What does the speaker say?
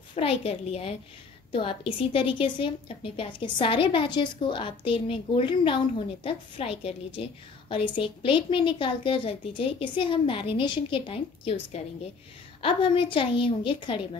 Fry कर लिया है। तो आप इसी तरीके से अपने प्याज के सारे बैचेस को आप तेल में गोल्डन ब्राउन होने तक फ्राई कर लीजिए और इसे एक प्लेट में निकाल कर रख दीजिए। इसे हम मैरिनेशन के टाइम यूज़ करेंगे। अब हमें चाहिए होंगे खड़े मसाले।